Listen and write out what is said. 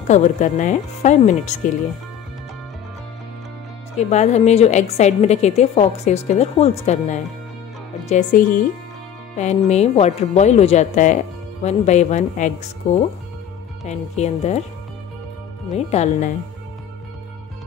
Cover करना है 5 minutes के लिए। उसके बाद हमने जो एग साइड में रखे थे फॉक से उसके अंदर होल्स करना है और जैसे ही पैन में वाटर बॉईल हो जाता है, one by one eggs को पैन के अंदर हमें डालना है।